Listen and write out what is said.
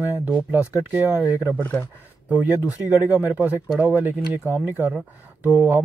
हैं, दो प्लास्टिक के हैं और एक रबड़ का है। तो ये दूसरी गाड़ी का मेरे पास एक पड़ा हुआ है, लेकिन ये काम नहीं कर रहा। तो हम।